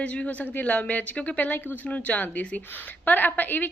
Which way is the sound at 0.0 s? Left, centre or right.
Left.